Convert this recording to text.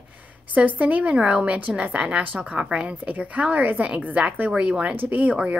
So Cindy Monroe mentioned this at National Conference. If your calendar isn't exactly where you want it to be, or your